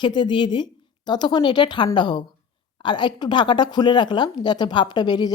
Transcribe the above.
খেতে দিয়ে দিই, ততক্ষণ এটা ঠান্ডা হোক। আর একটু ঢাকাটা খুলে রাখলাম যাতে ভাপটা বেরিয়ে যায়।